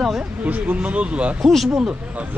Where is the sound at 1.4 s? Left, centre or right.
Centre.